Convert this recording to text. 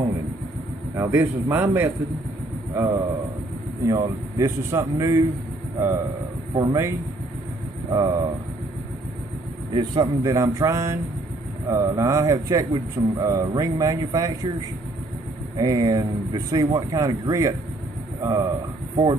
Now this is my method. You know, this is something new for me. It's something that I'm trying. Now I have checked with some ring manufacturers and to see what kind of grit forward.